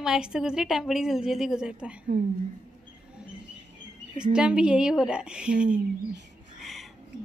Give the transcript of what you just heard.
आहिस्ता गुजरे, टाइम बड़ी जल्दी जल्दी गुजरता है। इस टाइम भी यही हो रहा है।